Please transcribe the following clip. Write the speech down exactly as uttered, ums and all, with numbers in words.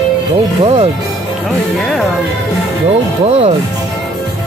Go Bugs. Oh, yeah. Go Bugs.